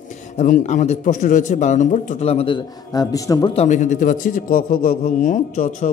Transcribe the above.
এবং আমাদের প্রশ্ন রয়েছে 12 নম্বর, টোটাল আমাদের 20 নম্বর। তো আমরা এখানে দেখতে পাচ্ছি যে ক খ গ ঘ ঙ চ ছ।